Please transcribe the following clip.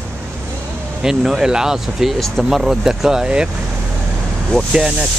إنه العاصفة استمرت دقائق وكانت.